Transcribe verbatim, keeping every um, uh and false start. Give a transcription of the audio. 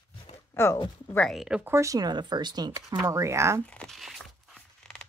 Oh, right. Of course you know the first ink, Maria.